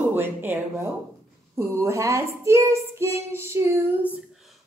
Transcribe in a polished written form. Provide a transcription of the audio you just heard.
Bow and arrow? Who has deerskin shoes?